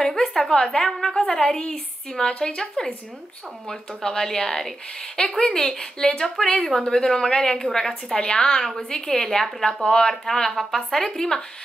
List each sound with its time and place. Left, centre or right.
0.0 s a sound: centre
0.5 s a woman's voice: centre
0.8 s a woman's voice: centre
1.1 s a woman's voice: centre
10.5 s a woman's voice: centre